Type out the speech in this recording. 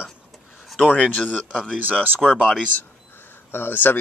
Door hinges of these square bodies, the